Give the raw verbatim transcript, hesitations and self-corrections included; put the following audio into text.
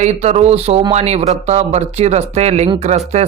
ರೈತರು ಸೋಮಾನಿ ವೃತ್ತ, ಬರ್ಚಿ ರಸ್ತೆ, ಲಿಂಕ್ ರಸ್ತೆ.